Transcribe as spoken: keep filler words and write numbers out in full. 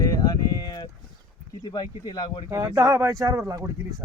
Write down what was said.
आणि किती बाय किती लागवड केली? दहा बाय चार वर लागवड केली सर.